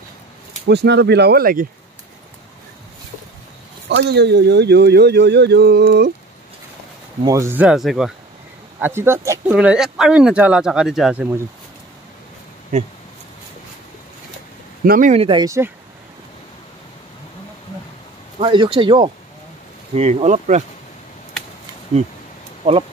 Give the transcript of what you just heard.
Pusna to bilabo lage. Oi, oi, oi. Moza ase kwa. Aji to ek bar bi najala jaga te jai ase moi. Nami huni thakise. Yok se yo. Olop pra. Olop.